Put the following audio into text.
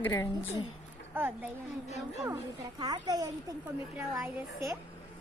Grande. Ó, daí ele tem como vir pra cá, daí ele tem como ir pra lá e descer.